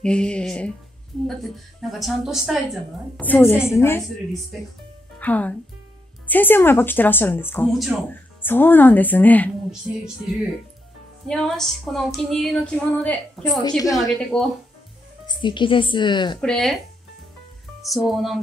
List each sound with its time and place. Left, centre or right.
0.0 s a woman's voice: centre
1.8 s a woman's voice: centre
5.2 s a woman's voice: centre
11.2 s a woman's voice: centre
13.6 s a woman's voice: centre
13.9 s a woman's voice: centre
15.2 s a woman's voice: centre
16.3 s a woman's voice: centre
17.8 s a woman's voice: centre